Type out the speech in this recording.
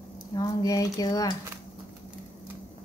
Ngon ghê chưa?